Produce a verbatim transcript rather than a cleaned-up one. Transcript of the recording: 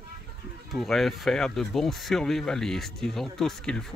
Pourraient faire de bons survivalistes. Ils ont tout ce qu'il faut.